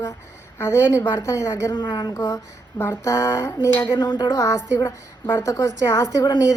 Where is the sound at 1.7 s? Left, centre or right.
Left.